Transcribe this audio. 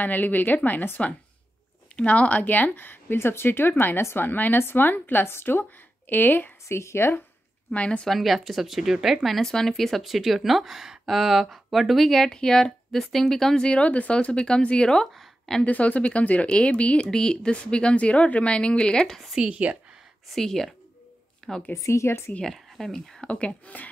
Finally we'll get minus 1. Now again we'll substitute minus 1. Minus 1 plus 2, A, see here, minus 1 we have to substitute, right? Minus 1 if we substitute, no, what do we get here? This thing becomes 0, this also becomes 0, and this also becomes 0. A, B, D, this becomes 0, remaining we'll get C here, C here. Okay, C here, C here, I mean, okay.